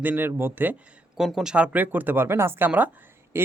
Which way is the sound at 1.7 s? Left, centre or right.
Right.